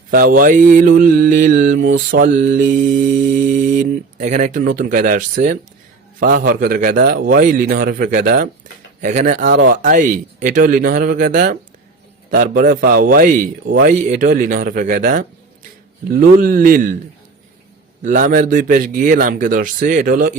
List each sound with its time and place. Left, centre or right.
0.1 s mantra: right
18.0 s mantra: right